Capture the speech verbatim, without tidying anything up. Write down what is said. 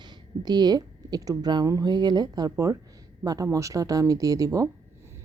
দিয়ে একটু ব্রাউন হয়ে গেলে তারপর বাটা মশলাটা আমি দিয়ে দিব।